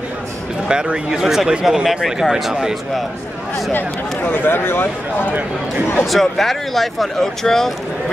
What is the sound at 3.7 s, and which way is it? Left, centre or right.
Speech, left.